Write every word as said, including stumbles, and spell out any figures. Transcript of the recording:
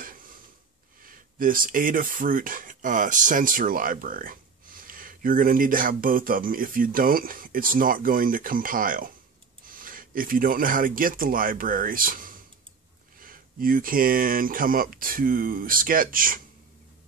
This Adafruit uh, sensor library. You're gonna need to have both of them. If you don't, it's not going to compile. If you don't know how to get the libraries, you can come up to Sketch,